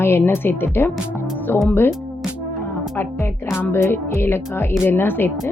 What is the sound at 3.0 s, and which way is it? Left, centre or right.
A woman's voice, left.